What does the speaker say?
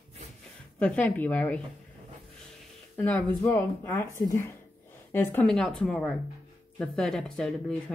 For February. And I was wrong. I accidentally. It's coming out tomorrow. The third episode of Blue.